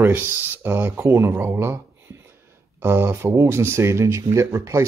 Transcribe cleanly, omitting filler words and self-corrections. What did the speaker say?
Arris corner roller for walls and ceilings. You can get replacement.